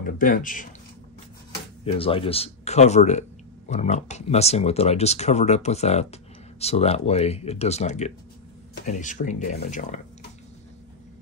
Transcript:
On the bench is I just covered it. When I'm not messing with it, I just covered up with that so that way it does not get any screen damage on it.